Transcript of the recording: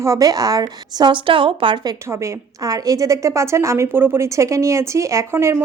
হবে আর সসটাও পারফেক্ট হবে। আর এই যে দেখতে পাচ্ছেন আমি পুরোপুরি ছেঁকে নিয়েছি। এখন এর